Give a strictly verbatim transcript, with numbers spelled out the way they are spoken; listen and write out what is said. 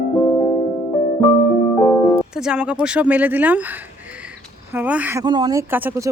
তো জামা কাপড় সব মেলে দিলাম। বাবা, এখন অনেক কাচাকুচো।